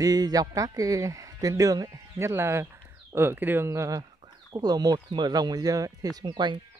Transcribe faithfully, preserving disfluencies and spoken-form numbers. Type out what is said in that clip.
Đi dọc các cái tuyến đường ấy, nhất là ở cái đường uh, quốc lộ một mở rộng bây giờ ấy, thì xung quanh.